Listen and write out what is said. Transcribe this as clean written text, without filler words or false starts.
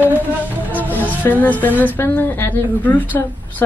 Spændende, spændende, spændende. Er det rooftop? Så